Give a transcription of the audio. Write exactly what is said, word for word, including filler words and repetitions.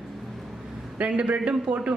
ரெண்டு ப்ரெட்டும் போட்டு.